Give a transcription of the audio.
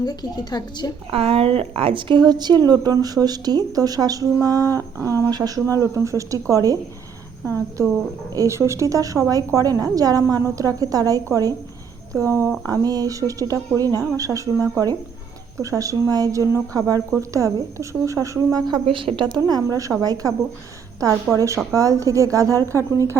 কী কী থাকছে। আর আজকে হচ্ছে লোটন ষষ্ঠী। তো আমার শাশুড়িমা লোটন ষষ্ঠী করে। তো এই ষষ্ঠী তো আর সবাই করে না, যারা মানত রাখে তারাই করে। তো আমি এই ষষ্ঠীটা করি না, আমার শাশুড়িমা করে। তো শাশুড়ি মায়ের জন্য খাবার করতে হবে। তো শুধু শাশুড়ি মা খাবে সেটা তো না, আমরা সবাই খাবো। তারপরে সকাল থেকে গাধার খাটুনি।